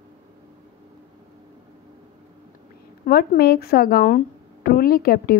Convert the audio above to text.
What makes a gown truly captivating?